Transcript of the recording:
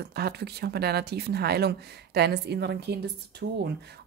Hat wirklich auch mit einer tiefen Heilung deines inneren Kindes zu tun.